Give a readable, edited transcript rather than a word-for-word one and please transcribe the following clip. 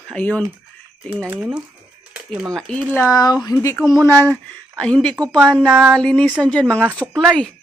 Ayun, tingnan nyo, no? Yung mga ilaw. Hindi ko pa nalinisan dyan, mga suklay.